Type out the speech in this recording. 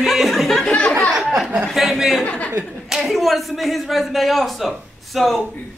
In, and he wanted to submit his resume also. So.